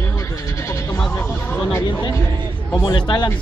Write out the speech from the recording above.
Venimos de un poquito más lejos, zona oriente. Como le está el